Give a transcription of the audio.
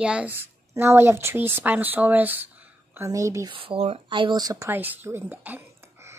Yes, now I have 3 Spinosaurus, or maybe 4. I will surprise you in the end.